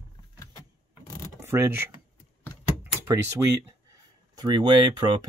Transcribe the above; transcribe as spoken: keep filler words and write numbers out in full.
Fridge, it's pretty sweet. Three-way propane.